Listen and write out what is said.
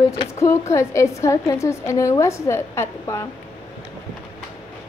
Which is cool because it's colored pencils and then erases it at the bottom.